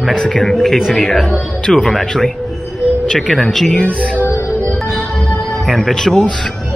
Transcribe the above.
Mexican quesadilla. Two of them actually. Chicken and cheese and vegetables.